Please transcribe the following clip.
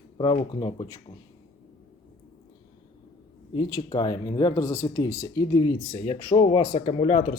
Праву кнопочку. І чекаємо. Інвертор засвітився. І дивіться, якщо у вас акумулятор